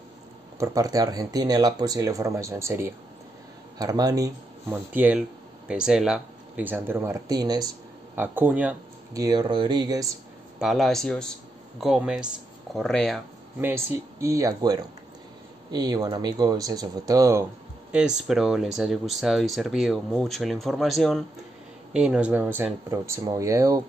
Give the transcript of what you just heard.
Por parte de Argentina, la posible formación sería Armani, Montiel, Pezzella, Lisandro Martínez, Acuña, Guido Rodríguez, Palacios, Gómez, Correa, Messi y Agüero. Y bueno amigos, eso fue todo. Espero les haya gustado y servido mucho la información. Y nos vemos en el próximo video.